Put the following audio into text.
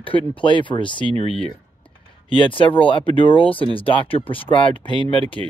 Couldn't play for his senior year. He had several epidurals and his doctor prescribed pain medication.